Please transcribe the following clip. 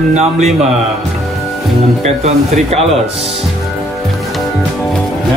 65 dengan pattern three colors. Ya.